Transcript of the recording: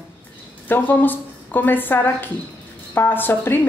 Então, vamos começar aqui. Passo a primeira.